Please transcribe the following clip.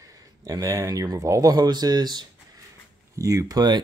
And then you remove all the hoses. You put